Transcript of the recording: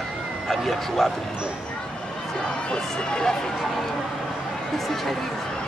Avìa truvatu un munnu. Si non fussi pi la fidi mia, pi socialismu,